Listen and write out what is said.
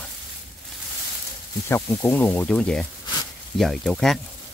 Sóc cũng cuốn luôn cô chú anh chị. Dời chỗ khác.